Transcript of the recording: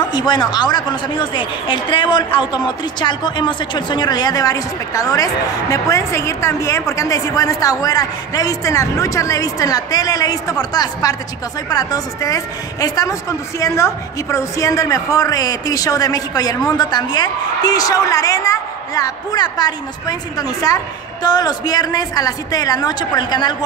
Y bueno, ahora con los amigos de El Trébol Automotriz Chalco hemos hecho el sueño realidad de varios espectadores. Me pueden seguir también porque han de decir, bueno, esta güera la he visto en las luchas, la he visto en la tele, la he visto por todas partes, chicos. Soy para todos ustedes. Estamos conduciendo y produciendo el mejor TV show de México y el mundo también. TV Show La Arena, la pura party. Nos pueden sintonizar todos los viernes a las 7 de la noche por el canal.